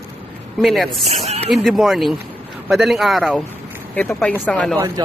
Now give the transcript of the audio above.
Minutes in the morning. Madaling araw. Ito pa yung isang ano.